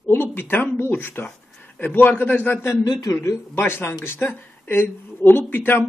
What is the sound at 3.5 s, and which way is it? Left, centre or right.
A man's voice, left.